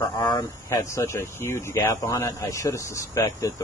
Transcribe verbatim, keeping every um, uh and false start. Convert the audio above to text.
Arm had such a huge gap on it, I should have suspected the